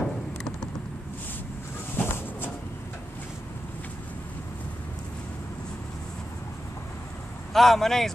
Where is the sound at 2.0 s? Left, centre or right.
Left.